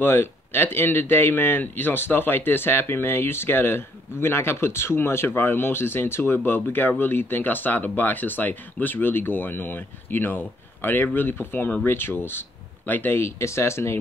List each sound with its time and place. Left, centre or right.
0.0 s speech: left